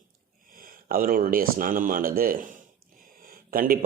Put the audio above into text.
அவர்களுடைய ஸ்நானமானது கண்டிப்பாக.